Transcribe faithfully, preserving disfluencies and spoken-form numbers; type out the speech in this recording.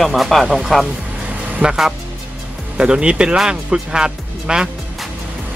หมาป่าทองคำ นะครับ แต่ตัวนี้เป็นร่างฝึกหัดนะ